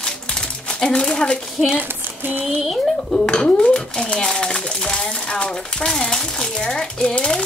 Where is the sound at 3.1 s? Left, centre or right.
Centre.